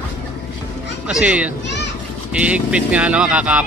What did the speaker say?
Kasi ihigpit nga naman.